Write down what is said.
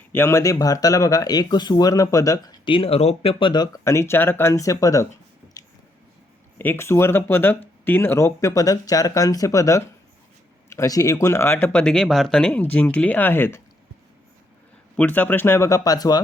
यामध्ये भारताला बघा एक सुवर्ण पदक, तीन रौप्य पदक आणि चार कांस्य पदक. एक सुवर्ण पदक, तीन रौप्य पदक, चार कांस्य पदक अशी एकूण आठ पदके भारताने जिंकली आहेत. पुढचा प्रश्न आहे बघा पाचवा.